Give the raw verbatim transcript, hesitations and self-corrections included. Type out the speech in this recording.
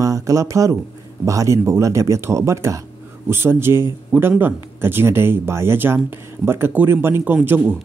Kala plaru bahadin ba ula dep ya tho bat ka usonje udang don ka jingadai ba yajan bat ka kurim baningkong jong u.